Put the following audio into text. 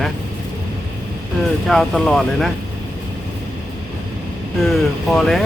นะ เออจะเอาตลอดเลยนะ เออพอแล้ว